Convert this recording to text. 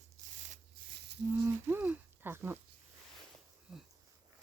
คักเนาะ